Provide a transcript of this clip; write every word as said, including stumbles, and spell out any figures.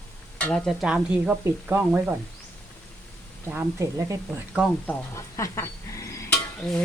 เวลาจะจามทีก็ปิดกล้องไว้ก่อน จามเสร็จแล้วค่อยเปิดกล้องต่อ เอ